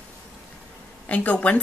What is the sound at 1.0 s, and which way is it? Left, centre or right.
Speech, centre.